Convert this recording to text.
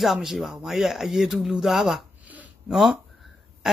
မရှိပါဘူး။မာကြီးကအရေးတူလူသားပါနော်။